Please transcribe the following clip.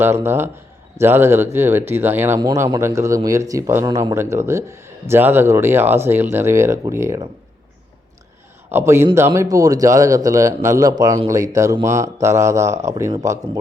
இருந்தால் ஜாதகருக்கு வெற்றி தான். ஏன்னா 3ஆம் இடங்கிறது முயற்சி, 11ஆம் இடங்கிறது ஜாதகருடைய ஆசைகள் நிறைவேறக்கூடிய இடம். அப்போ இந்த அமைப்பு ஒரு ஜாதகத்தில் நல்ல பலன்களை தருமா தராதா அப்படின்னு பார்க்கும்போது.